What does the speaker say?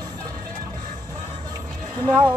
准备好。